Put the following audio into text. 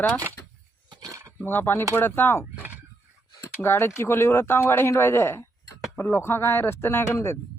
मग पाणी पडत ताव गाड्या चिखोली उरत ताव गाड्या हिंडवायचे, पण लोकां काय रस्ते नाही करून देत.